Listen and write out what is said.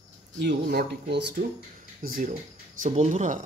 U not equals to 0. So বন্ধুরা,